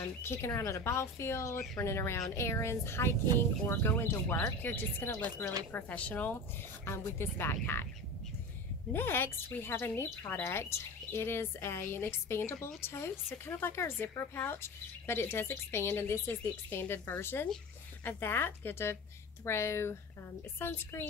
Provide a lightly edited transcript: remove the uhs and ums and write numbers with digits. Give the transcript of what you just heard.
Kicking around at a ball field, running around errands, hiking, or going to work, you're just gonna look really professional with this backpack. Next, we have a new product. It is an expandable tote, so kind of like our zipper pouch, but it does expand, and this is the expanded version of that. Good to throw sunscreen.